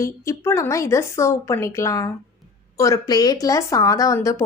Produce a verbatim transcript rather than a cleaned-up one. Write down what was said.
இப்போ நம்ம இதை சர்வ் பண்ணிக்கலாம். ஒரு பிளேட்டில் சாதம் வந்து.